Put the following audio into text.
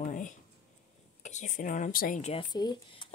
Because if you know what I'm saying, Jeffy.